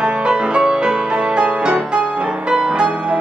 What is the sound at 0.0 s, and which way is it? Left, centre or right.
Music, centre.